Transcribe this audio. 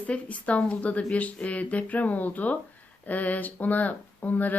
İstanbul'da da bir deprem oldu. Onlara.